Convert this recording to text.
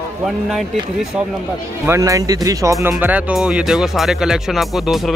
193 shop number. 193 shop number है। तो ये देखो सारे कलेक्शन आपको 200 रुपये।